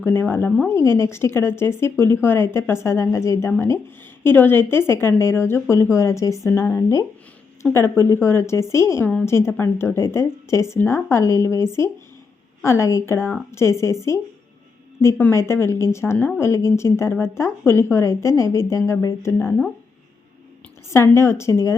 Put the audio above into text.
వాళ్ళము. ఇంకా నెక్స్ట్ ఇక్కడ వచ్చేసి పులిహోర అయితే ప్రసాదంగా చేద్దామని ఈరోజు అయితే సెకండ్ డే రోజు పులిహోర చేస్తున్నానండి. ఇక్కడ పులిహోర వచ్చేసి చింతపండుతో అయితే చేస్తున్నా, పల్లీలు వేసి అలాగే ఇక్కడ చేసేసి దీపం అయితే వెలిగించాను. వెలిగించిన తర్వాత పులిహోర అయితే నైవేద్యంగా పెడుతున్నాను. సండే వచ్చింది కదా.